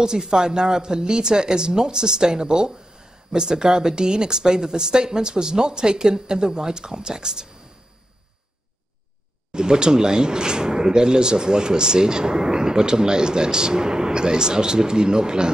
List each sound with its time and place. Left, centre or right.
0.0 s speech: right
9.5 s speech: right